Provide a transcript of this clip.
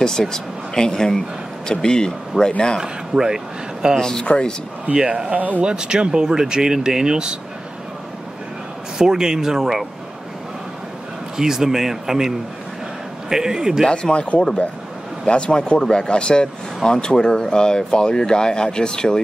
Statistics paint him to be right now. Right. This is crazy. Yeah. Let's jump over to Jayden Daniels. 4 games in a row. He's the man. I mean, that's my quarterback. That's my quarterback. I said on Twitter, follow your guy at Just Chili.